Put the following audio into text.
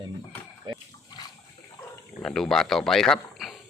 มาดูบาทต่อไปครับ